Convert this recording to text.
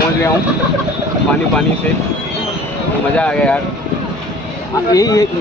पहुंच गया हूँ पानी पानी से, तो मज़ा आ गया यार। यही।